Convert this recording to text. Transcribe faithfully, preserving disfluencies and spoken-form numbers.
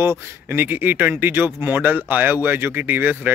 यानी कि E twenty जो मॉडल आया हुआ है जो कि T V S.